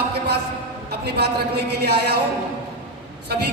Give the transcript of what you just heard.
आपके पास अपनी बात रखने के लिए आया हूँ। सभी।